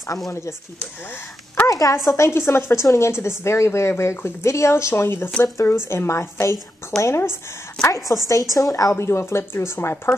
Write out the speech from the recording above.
I'm going to just keep it blank. All right, guys, so thank you so much for tuning into this very, very, very quick video showing you the flip throughs in my Faith planners. All right, so stay tuned. I'll be doing flip throughs for my personal.